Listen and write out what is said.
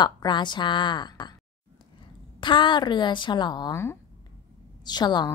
าะราชา ท่าเรือฉลอง ฉลอง